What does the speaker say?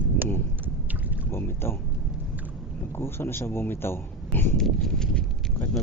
Bumitaw. Nagkusa na siya bumitaw. Kahit may